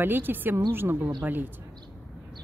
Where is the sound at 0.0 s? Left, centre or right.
Right.